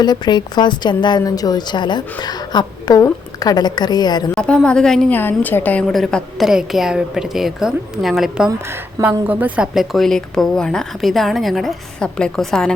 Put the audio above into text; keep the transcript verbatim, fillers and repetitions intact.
Breakfast എന്തായിരുന്നു ചോദിച്ചാൽ അപ്പവും കടലക്കറിയായിരുന്നു. അപ്പം അത് കഴിഞ്ഞ് ഞാനും ചേട്ടായും കൂടെ ഒരു പത്തരയൊക്കെ ആയപ്പോഴത്തേക്കും ഞങ്ങളിപ്പം മങ്കൊമ്പ് സപ്ലൈകോയിലേക്ക് പോവുകയാണ്. അപ്പോൾ ഇതാണ് ഞങ്ങളുടെ സപ്ലൈകോ സാധനം.